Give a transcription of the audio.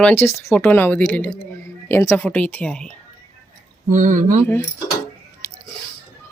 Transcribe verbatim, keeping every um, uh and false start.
सर्वांचेच photo नावं दिलेले आहेत. यांचा फोटो इथे आहे. हम्म.